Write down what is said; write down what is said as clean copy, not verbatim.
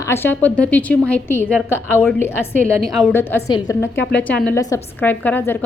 अशा पद्धतीची माहिती जर का आवडली असेल आणि आवडत असेल तर नक्की आपल्या चॅनलला सबस्क्राईब करा. जर का